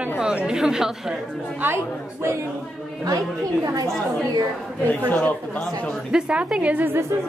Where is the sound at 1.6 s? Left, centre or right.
Right.